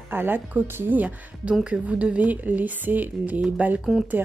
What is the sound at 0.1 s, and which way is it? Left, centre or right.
A woman's voice, right.